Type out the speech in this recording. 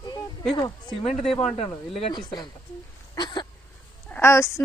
ఇగో cement దీపం అంటాడు, ఇల్లు కట్టిస్తారంట. వస్తుంది.